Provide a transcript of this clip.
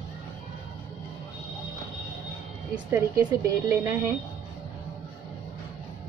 इस तरीके से बेल लेना है।